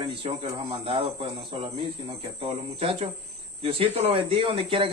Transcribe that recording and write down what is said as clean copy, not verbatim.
Bendición que los ha mandado, pues no solo a mí, sino que a todos los muchachos. Diosito los bendiga donde quiera que